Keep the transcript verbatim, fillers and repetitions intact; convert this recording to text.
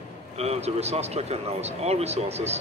Uh, the resource tracker knows all resources.